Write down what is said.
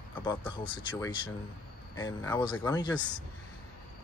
About the whole situation, and I was like, let me just